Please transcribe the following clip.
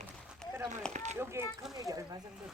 그러면 여기 금액이 얼마 정도?